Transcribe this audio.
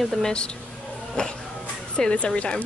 Of the Mist. I say this every time.